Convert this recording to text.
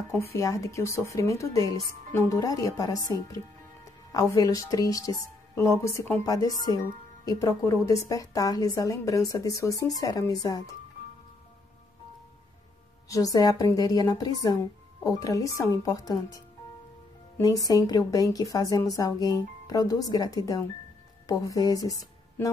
Confiar de que o sofrimento deles não duraria para sempre. Ao vê-los tristes, logo se compadeceu e procurou despertar-lhes a lembrança de sua sincera amizade. José aprenderia na prisão outra lição importante. Nem sempre o bem que fazemos a alguém produz gratidão. Por vezes, não.